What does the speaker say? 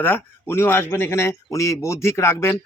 দাদা উনিও আসবেন এখানে, উনি বৌদ্ধিক রাখবেন।